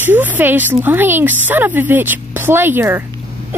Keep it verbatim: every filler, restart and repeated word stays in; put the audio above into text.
Two-faced lying son of a bitch player.